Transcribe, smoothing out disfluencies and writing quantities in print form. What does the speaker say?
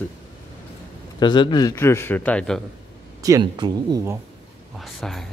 这是日治时代的建筑物哦，哇塞！